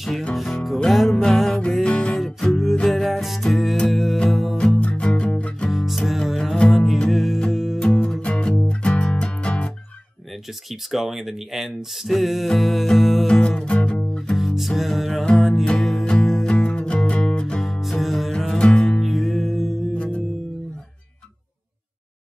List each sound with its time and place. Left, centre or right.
0.8 s music: centre
1.7 s music: centre
2.1 s music: centre
4.6 s music: centre
5.7 s music: centre
7.8 s music: centre
10.7 s speech: centre
13.3 s music: centre
14.3 s music: centre
14.8 s speech: centre
15.3 s music: centre
16.4 s music: centre
17.6 s music: centre
19.9 s music: centre